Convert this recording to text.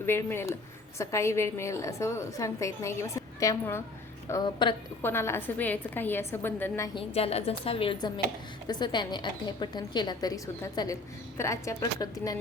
वेळ मिळेल, सकाळी वेळ मिळेल असं सांगता येत नाही किंवा त्यामुळं परत कोणाला असं वेळेचं काही असं बंधन नाही. ज्याला जसा वेळ जमेल तसं त्याने अध्याय पठण केला तरीसुद्धा चालेल. तर आजच्या प्रकृती.